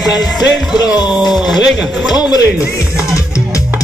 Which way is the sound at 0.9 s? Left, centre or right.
Centre.